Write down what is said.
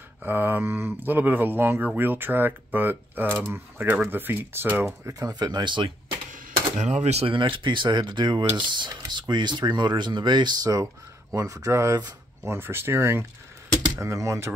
A little bit of a longer wheel track, but I got rid of the feet, so it kind of fit nicely. And obviously the next piece I had to do was squeeze three motors in the base, so one for drive, one for steering, and then one to